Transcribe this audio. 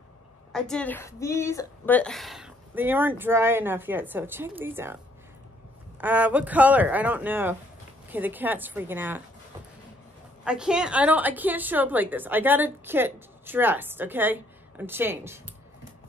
I did these, but they aren't dry enough yet, so check these out. What color? I don't know. Okay, the cat's freaking out. I can't show up like this. I gotta get dressed, okay? And change.